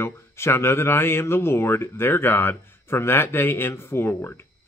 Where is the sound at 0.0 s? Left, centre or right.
Left.